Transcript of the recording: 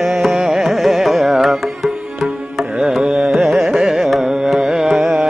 (no speech)